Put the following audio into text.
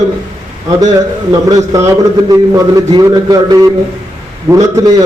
അത് നമ്മുടെ സ്ഥാപനത്തിന്റെയും അതിലെ ജീവനക്കാരുടെയും ഗുണത്തിനെ.